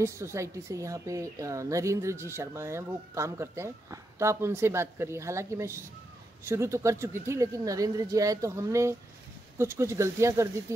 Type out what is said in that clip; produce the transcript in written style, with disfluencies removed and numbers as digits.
इस सोसाइटी से यहाँ पे नरेंद्र जी शर्मा हैं, वो काम करते हैं, तो आप उनसे बात करिए। हालांकि मैं शुरू तो कर चुकी थी, लेकिन नरेंद्र जी आए तो हमने कुछ कुछ गलतियां कर दी थी।